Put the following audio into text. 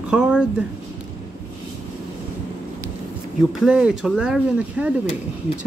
Card. You play Tolarian Academy. You